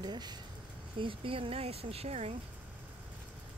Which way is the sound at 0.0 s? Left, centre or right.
Right.